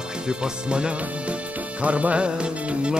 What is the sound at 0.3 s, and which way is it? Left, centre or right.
Music, right.